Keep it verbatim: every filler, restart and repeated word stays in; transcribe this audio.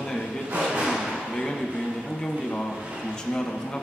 전에 얘기했듯이 매 경기 매 경기 한 경기가 정말 중요하다고 생각.